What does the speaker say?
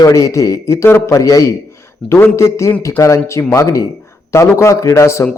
येथे इतर पर्यायी 2 ते 3 ठिकाणांची मागणी तालुका क्रीडा संकुल.